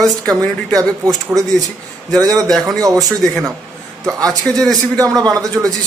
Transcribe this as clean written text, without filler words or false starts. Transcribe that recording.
First community ট্যাবে post করে দিয়েছি, যারা যারা দেখোনি অবশ্যই দেখে নাও। তো আজকে যে রেসিপিটা আমরা বানাতে চলেছি।